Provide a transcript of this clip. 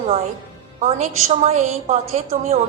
নয়। অনেক সময় এই পথে তুমি।